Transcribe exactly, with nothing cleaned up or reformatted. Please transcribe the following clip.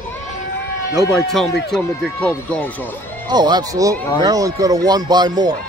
Nobody tell me Tillman did call the dogs off. Oh, absolutely. Right. Maryland could have won by more.